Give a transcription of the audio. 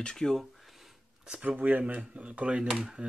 HQ. Spróbujemy kolejnym.